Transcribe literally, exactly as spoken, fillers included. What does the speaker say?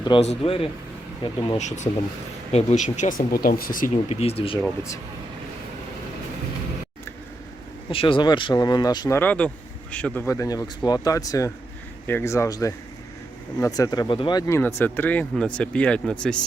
Одразу двері. Я думаю, що це там найближчим часом, бо там в сусідньому під'їзді вже робиться. Ну що, завершили ми нашу нараду щодо введення в експлуатацію. Як завжди, на це треба два дні, на це три, на це п'ять, на це сім.